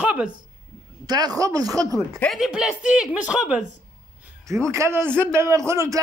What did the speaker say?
خبز. تاع خبز قلت لك. هذه بلاستيك مش خبز. في كان الزبدة نقول.